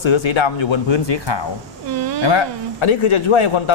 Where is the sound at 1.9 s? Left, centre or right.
Right.